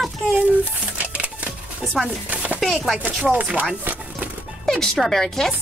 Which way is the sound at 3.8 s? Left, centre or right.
Right.